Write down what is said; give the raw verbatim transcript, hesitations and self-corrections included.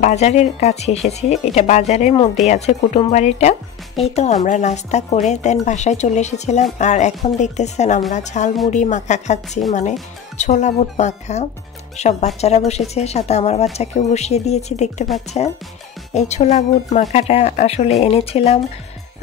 বাজারের কাছে এসেছি, এটা বাজারের মধ্যেই আছে কুটুমবাড়িটা। এই তো আমরা নাস্তা করে দেন বাসায় চলে এসেছিলাম। আর এখন দেখতেছেন আমরা ঝালমুড়ি মাখা খাচ্ছি, মানে ছোলা বুট মাখা। সব বাচ্চারা বসেছে, সাথে আমার বাচ্চাকেও বসিয়ে দিয়েছি, দেখতে পাচ্ছেন। এই ছোলা বুট মাখাটা আসলে এনেছিলাম।